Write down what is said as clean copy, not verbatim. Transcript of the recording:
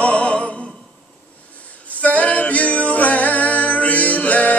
February.